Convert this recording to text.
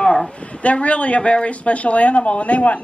They're really a very special animal, and they want